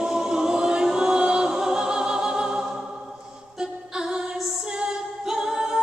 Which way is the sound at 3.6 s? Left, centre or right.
Centre.